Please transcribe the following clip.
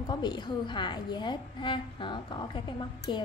Có bị hư hại gì hết ha. Đó, có các cái móc treo.